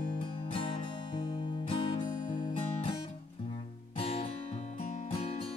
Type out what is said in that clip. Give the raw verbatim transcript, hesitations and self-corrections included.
(no speech)